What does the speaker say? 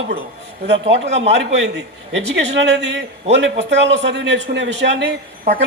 ఇప్పుడు ఇది టోటల్గా మారిపోయింది. ఎడ్యుకేషన్ అనేది ఓన్లీ పుస్తకాల్లో చదివి నేర్చుకునే విషయాన్ని పక్కన.